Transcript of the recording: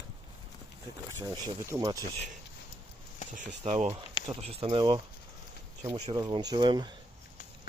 Tylko chciałem się wytłumaczyć, co się stało, co to się stanęło, czemu się rozłączyłem.